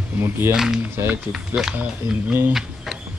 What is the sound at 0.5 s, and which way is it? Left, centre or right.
Speech, centre.